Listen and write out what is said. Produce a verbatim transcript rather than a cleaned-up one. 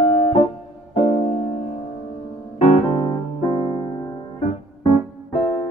(no speech)